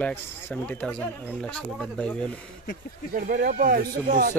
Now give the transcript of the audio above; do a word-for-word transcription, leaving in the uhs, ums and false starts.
Lakhs seventy thousand, రెండు లక్షల డెబ్బై వేలు. బుస్సు బుస్సు.